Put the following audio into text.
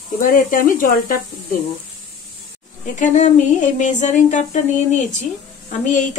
এবারে এতে আমি জলটা দেব। এখানে আমি এই মেজারিং কাপটা নিয়ে নিয়েছি। আমি এই